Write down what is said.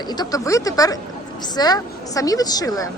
І тобто ви тепер все самі відшили?